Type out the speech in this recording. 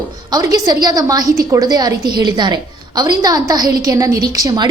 ಅವರಿಗೆ ಸರಿಯಾದ ಮಾಹಿತಿ ಕೊಡದೆ ಆ ರೀತಿ ಹೇಳಿದ್ದಾರೆ. ಅವರಿಂದ ಅಂತ ಹೇಳಿಕೆಯನ್ನ ನಿರೀಕ್ಷೆ ಮಾಡಿ.